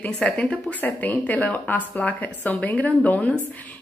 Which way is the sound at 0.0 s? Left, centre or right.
Left.